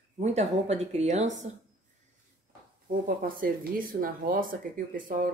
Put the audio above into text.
Muita roupa de criança, roupa para serviço na roça, que aqui o pessoal.